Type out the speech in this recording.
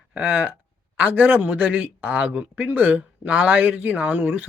அகர முதலி ஆகும். பின்பு 4400.